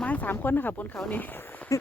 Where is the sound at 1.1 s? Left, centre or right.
Left.